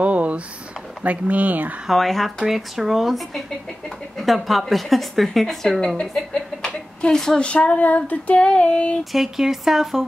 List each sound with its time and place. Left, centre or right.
0.0 s a sound: right
1.0 s speech: right
1.9 s a woman's voice: centre
7.3 s female singing: left
8.5 s female singing: centre
9.1 s speech: centre